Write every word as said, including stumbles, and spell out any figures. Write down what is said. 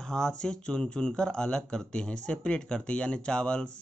हाथ से चुन चुन कर अलग करते हैं, सेपरेट करते हैं, यानी चावल।